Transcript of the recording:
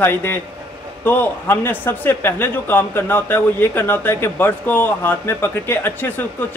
दिखाई दे। तो हमने सबसे पहले जो काम करना होता है वो ये करना होता है कि बर्ड्स को हाथ में पकड़ के अच्छे से उसको।